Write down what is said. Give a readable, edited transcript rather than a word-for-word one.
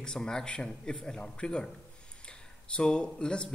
Some action if alarm triggered. So let's